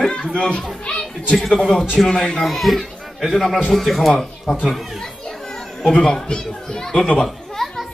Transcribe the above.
যদিও ইচ্ছাকৃতভাবে হচ্ছিল না এই নামটি, এই জন্য আমরা সত্যি ক্ষমা প্রার্থনা করছি অভিভাবকদের। ধন্যবাদ।